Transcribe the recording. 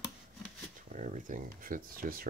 To where everything fits just